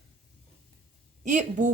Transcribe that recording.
І був.